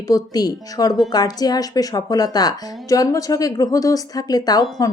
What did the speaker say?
বিপত্তি, সর্বকার্যে আসবে সফলতা। জন্মছকে গ্রহদোষ থাকলে তাও।